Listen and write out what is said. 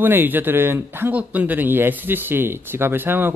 대부분의 유저들은, 한국 분들은 이 SGC 지갑을 사용하고.